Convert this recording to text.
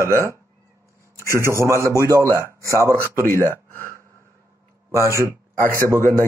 Shuning uchun, hurmatli bo'ydoqlar, sabr qilib turinglar. Mana shu aksiya bo'lgandan.